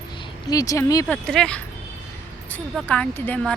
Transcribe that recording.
ಇಲ್ಲಿ ಜಮಿ ಪತ್ರೆ ಸ್ವಲ್ಪ ಕಾಣ್ತಿದೆ ಮರ.